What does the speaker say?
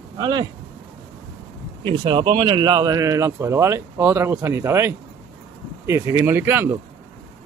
¿Vale? Y se lo pongo en el lado del anzuelo, ¿vale? Otra gusanita, ¿veis? Y seguimos licrando.